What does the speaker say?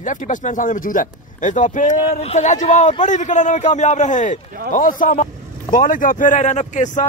Left batsman सामने मौजूद है। इस दफा फिर इनसे एज हुआ और बड़ी विकेट लेने में कामयाब रहे। और बॉल एक दफा फिर रन अप के साथ।